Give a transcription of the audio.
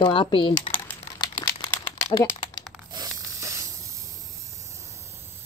Sloppy. Okay.